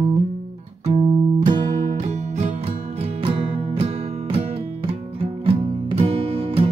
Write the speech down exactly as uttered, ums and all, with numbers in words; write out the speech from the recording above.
(no speech)